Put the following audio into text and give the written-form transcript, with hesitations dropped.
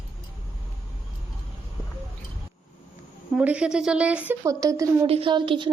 মুড়ি খেতে চলে এসেছি। প্রত্যেকদিন মুড়ি খাওয়ার কিছু।